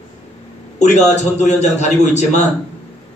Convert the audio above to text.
우리가 전도 현장 다니고 있지만